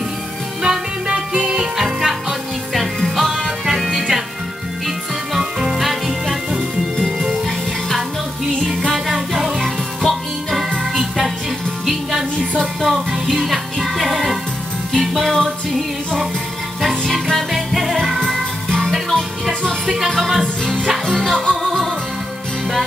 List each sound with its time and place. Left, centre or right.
0.6 s music: centre
1.8 s music: centre
3.6 s music: centre
9.0 s music: centre
17.3 s music: centre
18.7 s music: centre
20.1 s music: centre
20.8 s music: centre